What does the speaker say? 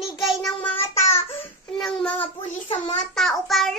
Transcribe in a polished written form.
Binigay ng mga pulis sa mga tao para